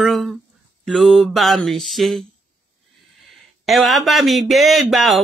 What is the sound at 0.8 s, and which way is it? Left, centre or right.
Speech, centre.